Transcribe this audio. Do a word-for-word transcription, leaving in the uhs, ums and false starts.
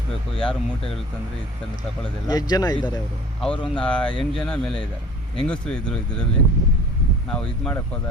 ಬೇಕು ಯಾರು ಮೂಟೆಗಳು ತಂದರೆ ಇದು ತಗೊಳ್ಳೋದಿಲ್ಲ. ಎಷ್ಟು ಜನ ಇದ್ದಾರೆ ಅವರು? ಅವರು ಒಂದು ಎಂಟು ಜನ ಮೇಲೆ ಇದ್ದಾರೆ. ಹೆಂಗಸರು ಇದ್ದರು ಇದರಲ್ಲಿ. ನಾವು ಇದು ಮಾಡೋಕ್ಕೆ ಹೋದಾಗ.